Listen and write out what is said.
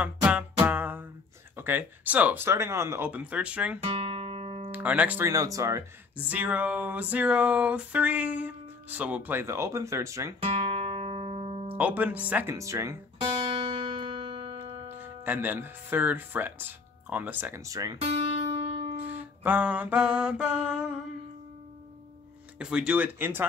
Okay, so starting on the open third string, our next three notes are 0, 0, 3. So we'll play the open third string, open second string, and then third fret on the second string. Ba, ba, ba. If we do it in time,